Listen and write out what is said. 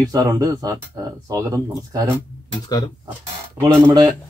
സാറുണ്ട്. Sir, സ്വാഗതം, നമസ്കാരം. നമസ്കാരം. അപ്പോൾ നമ്മുടെ